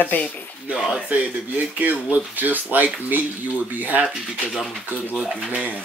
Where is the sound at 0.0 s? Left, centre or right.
Left.